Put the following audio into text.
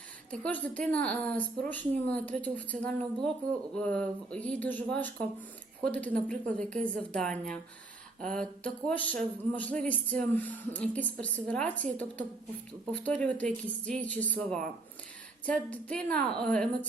Також дитина з порушенням третього функціонального блоку, їй дуже важко входити, наприклад, в якесь завдання. Також можливість якісь персеверації, тобто повторювати якісь дії чи слова. Ця дитина емоційно.